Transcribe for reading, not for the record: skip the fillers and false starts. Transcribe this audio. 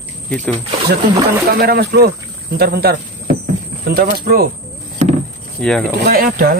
Gitu. Bisa tunjukkan ke kamera Mas Bro. Bentar, bentar. Bentar Mas Bro. Iya, itu kayaknya ada.